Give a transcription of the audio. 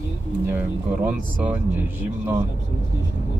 Nie gorąco, nie zimno.